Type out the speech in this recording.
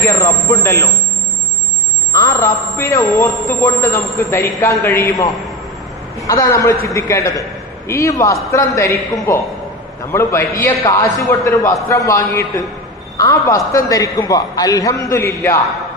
റബ്ബുണ്ടല്ലോ, ആ റബ്ബിനെ ഓർത്തുകൊണ്ട് നമുക്ക് ധരിക്കാൻ കഴിയുമോ? അതാണ് നമ്മൾ ചിന്തിക്കേണ്ടത്. ഈ വസ്ത്രം ധരിക്കുമ്പോൾ നമ്മൾ വലിയ കാശ് കൊടുത്തൊരു വസ്ത്രം വാങ്ങിയിട്ട് ആ വസ്ത്രം ധരിക്കുമ്പോൾ അൽഹംദുലില്ലാ.